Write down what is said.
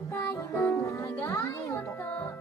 たいな長い音。